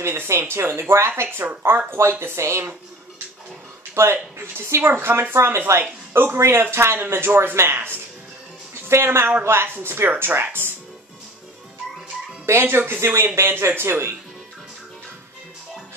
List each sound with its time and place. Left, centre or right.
0.0 s speech: right
3.9 s speech: right
4.8 s speech: right
5.3 s speech: right
5.8 s speech: right
10.0 s speech: right
12.6 s speech: right